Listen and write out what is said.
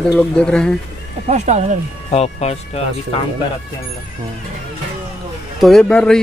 लोग देख रहे हैं। फर्स्ट। हाँ, फर्स्ट अभी काम करत हे हम लोग। तो ये बन रही।